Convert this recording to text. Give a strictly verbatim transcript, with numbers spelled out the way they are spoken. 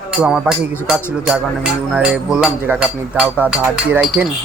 তো আমার বাকি কিছু কাজ ছিল, যার কারণে আমি ওনারে বললাম যে কাকা আপনি দাওটা ধার দিয়ে রাখেন।